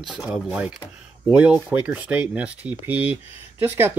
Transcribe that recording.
Of like oil, Quaker State, and STP. Just got the